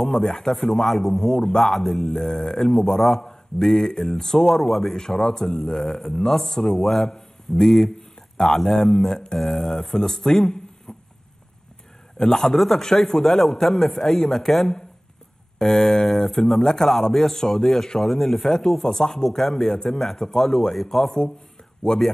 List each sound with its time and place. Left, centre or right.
0.0 s a man's voice: centre
4.6 s a man's voice: centre
4.9 s a man's voice: centre
10.9 s a sound: centre
12.2 s a man's voice: centre